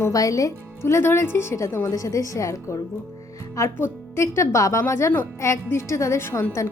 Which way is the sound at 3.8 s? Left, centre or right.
Left.